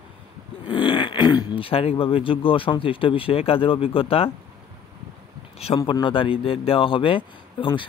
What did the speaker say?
শারীরিকভাবে যোগ্য ও সংশ্লিষ্ট বিষয়ে কাজের অভিজ্ঞতা সম্পন্নদারীদের দেওয়া হবে এবং।